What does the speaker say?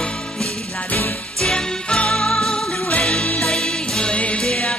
Đi là đi chiến thắng, đứng lên đây người Việt.